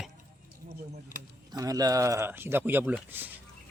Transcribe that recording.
आम्हाला हे दाखवू आपलं.